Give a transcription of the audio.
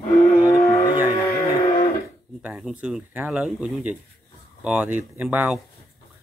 Đít nở dài nở nha. Khung tàn khung xương thì khá lớn cô chú anh chị. Bò thì em bao.